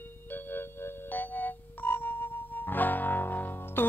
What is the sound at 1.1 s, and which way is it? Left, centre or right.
Music, left.